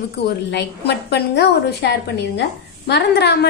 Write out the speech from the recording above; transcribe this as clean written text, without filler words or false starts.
ஒரு லைக் மட்டும் பண்ணுங்க, ஒரு ஷேர் பண்ணிருங்க, மறந்துடாம.